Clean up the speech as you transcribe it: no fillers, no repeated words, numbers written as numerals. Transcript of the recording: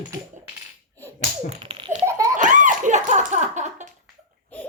야!